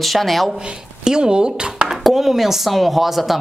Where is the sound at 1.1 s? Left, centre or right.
Centre.